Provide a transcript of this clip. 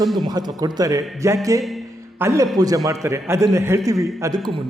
ಒಂದು ಮಹತ್ವ ಕೊಡ್ತಾರೆ, ಯಾಕೆ ಅಲ್ಲೇ ಪೂಜೆ ಮಾಡ್ತಾರೆ, ಅದನ್ನು ಹೇಳ್ತೀವಿ. ಅದಕ್ಕೂ ಮುನ್ನ.